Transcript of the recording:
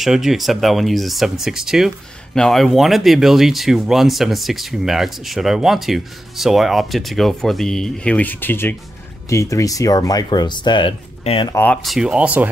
Showed you, except that one uses 7.62. Now I wanted the ability to run 7.62 mags should I want to, so I opted to go for the Haley Strategic D3CR Micro instead, and opt to also